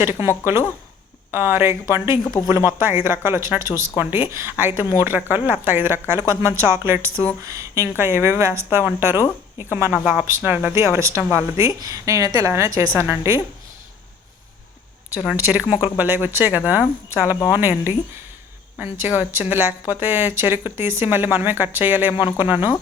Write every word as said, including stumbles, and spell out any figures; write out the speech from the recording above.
చెరుకు ముక్కలు, రేగిపండు, ఇంకా పువ్వులు, మొత్తం ఐదు రకాలు వచ్చినట్టు చూసుకోండి. అయితే మూడు రకాలు లేకపోతే ఐదు రకాలు. కొంతమంది చాక్లెట్స్ ఇంకా ఏవేవి వేస్తూ ఉంటారు. ఇక మన అది ఆప్షనల్, అది ఎవరిష్టం వాళ్ళది. నేనైతే ఇలానే చేశానండి. చూడండి, చెరుకు ముక్కలు భలే వచ్చాయి కదా, చాలా బాగున్నాయండి, మంచిగా వచ్చింది. లేకపోతే చెరుకు తీసి మళ్ళీ మనమే కట్ చేయాలేమో అనుకున్నాను.